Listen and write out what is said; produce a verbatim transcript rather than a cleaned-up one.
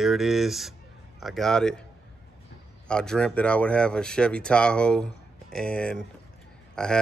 There it is. I got it. I dreamt that I would have a Chevy Tahoe, and I have.